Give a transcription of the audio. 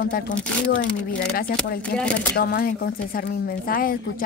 Contar contigo en mi vida. Gracias por el tiempo que te tomas en contestar mis mensajes, escuchar.